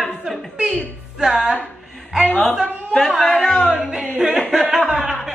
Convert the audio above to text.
Some pizza and some wine. Pepperoni.